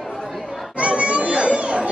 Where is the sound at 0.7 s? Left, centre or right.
Right.